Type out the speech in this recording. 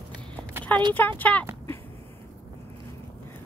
Chatty chat chat.